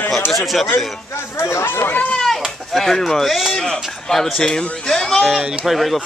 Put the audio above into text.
Club. This is what you have to do. You pretty much have a team, and you play regular.